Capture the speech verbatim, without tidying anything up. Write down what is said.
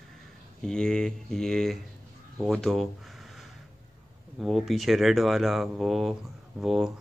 ये ये वो दो, वो पीछे रेड वाला, वो वो।